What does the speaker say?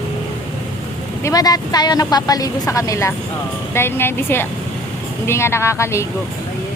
Di ba dati tayo nagpapaligo sa kanila? Oo. Dahil nga hindi nga nakakaligo.